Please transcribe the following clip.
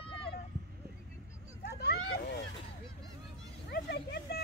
Good ball.